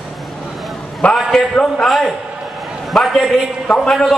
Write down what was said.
บาดเจ็บล้มตาย บาดเจ็บอีก 2,000 กว่าศพ